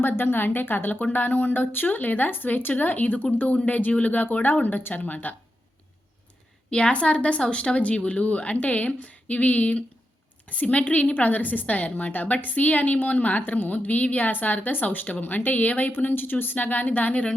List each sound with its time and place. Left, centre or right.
0.0 s a woman's voice: left
6.7 s a woman's voice: centre